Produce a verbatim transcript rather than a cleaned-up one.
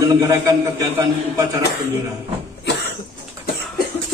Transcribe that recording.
Menyelenggarakan kegiatan upacara bendera.